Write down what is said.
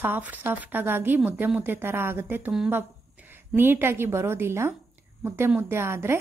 ಸಾಫ್ಟಾಗಿ ಮುದ್ದೆ ಮುದ್ದೆ ಥರ ಆಗುತ್ತೆ, ತುಂಬ ನೀಟಾಗಿ ಬರೋದಿಲ್ಲ ಮುದ್ದೆ ಮುದ್ದೆ ಆದರೆ.